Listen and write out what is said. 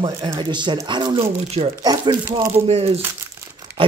And I just said, I don't know what your effing problem is. I